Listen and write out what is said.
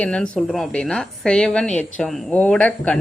என்னன்னு சொல்கிறோம் அப்படின்னா சேவன் எச்சம், ஓடக்கண்.